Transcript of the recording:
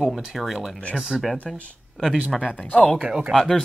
Material in this. You have three bad things? These are my bad things. Oh, okay. There's